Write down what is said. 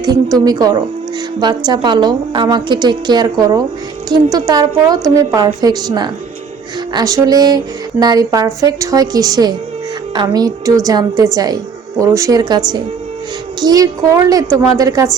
তুমি করো, বাচ্চা পালো, আমাকে টেক কেয়ার করো, কিন্তু তারপরও তুমি পারফেক্ট না। আসলে নারী পারফেক্ট হয় কিসে? আমি একটু জানতে চাই পুরুষের কাছে। কি করলে তোমাদের কাছে?